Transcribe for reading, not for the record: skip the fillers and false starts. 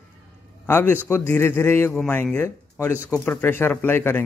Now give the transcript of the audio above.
अब इसको धीरे धीरे ये घुमाएंगे और इसके ऊपर प्रेशर अप्लाई करेंगे।